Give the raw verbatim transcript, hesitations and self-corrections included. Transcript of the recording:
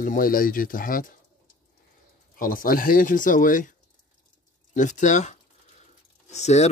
المي لا يجي تحت. خلاص الحين شو نسوي؟ نفتح سير.